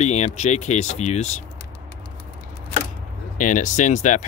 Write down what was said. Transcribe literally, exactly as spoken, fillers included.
Amp J-case fuse, and it sends that